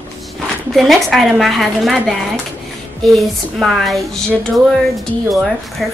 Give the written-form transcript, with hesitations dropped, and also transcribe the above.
The next item I have in my bag is my J'adore Dior